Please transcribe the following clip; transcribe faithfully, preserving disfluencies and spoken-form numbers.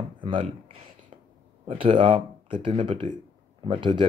എന്നാൽ മറ്റ് ആ തെറ്റിനെ പറ്റി മറ്റ്.